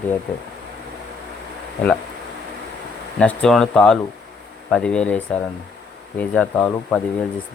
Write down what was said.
అయితే ఇలా. నెక్స్ట్ చూడండి, తాలు 10,000 వేసారండి. తేజ తాలు 10,000 చేసి.